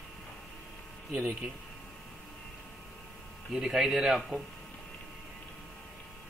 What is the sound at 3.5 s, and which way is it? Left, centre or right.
Speech, centre.